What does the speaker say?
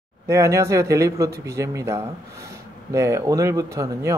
네, 안녕하세요. 데일리플로트 비제입니다. 네, 오늘부터는요.